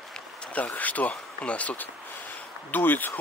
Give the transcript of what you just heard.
Так, что у нас тут? Дует.